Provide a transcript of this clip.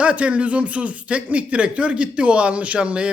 Zaten lüzumsuz teknik direktör gitti o anlaşanlı.